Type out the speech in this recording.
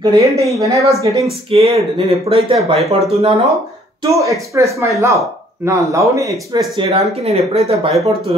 ఇక్కడ ఏంటి, when I was getting scared, నేను ఎప్పుడైతే భయపడుతున్నానో, to express my love, నా లవ్ని ఎక్స్ప్రెస్ చేయడానికి నేను ఎప్పుడైతే భయపడుతున్నానో.